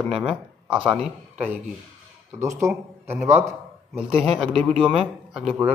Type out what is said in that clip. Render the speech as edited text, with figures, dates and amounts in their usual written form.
करने में आसानी रहेगी। तो दोस्तों धन्यवाद, मिलते हैं अगले वीडियो में अगले प्रोडक्ट।